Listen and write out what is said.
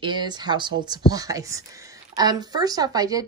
is household supplies. First off, I did